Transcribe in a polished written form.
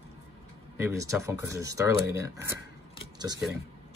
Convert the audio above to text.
Maybe it's a tough one because there's starlight in it. Just kidding.